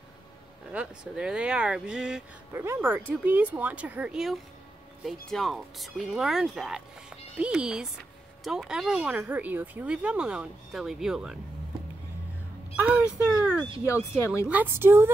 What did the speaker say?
Oh, so there they are. But remember, do bees want to hurt you? They don't. We learned that. Bees don't ever want to hurt you. If you leave them alone, they'll leave you alone. Arthur, yelled Stanley, let's do the